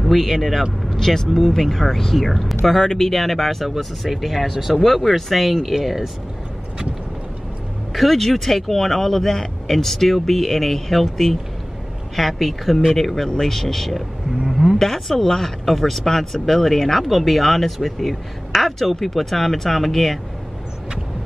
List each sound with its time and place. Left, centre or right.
0.0 s speech: centre
0.8 s speech: centre
7.9 s speech: centre
14.4 s a sound: centre
14.8 s speech: centre